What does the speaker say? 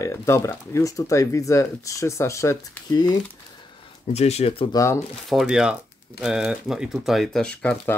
Dobra, już tutaj widzę trzy saszetki. Gdzieś je tu dam. Folia, no i tutaj też karta.